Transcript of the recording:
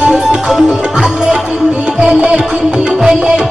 आले किती गेले किती गेले.